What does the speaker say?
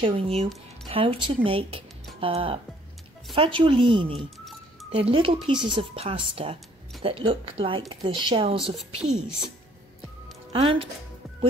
Showing you how to make fagiolini. They're little pieces of pasta that look like the shells of peas. And with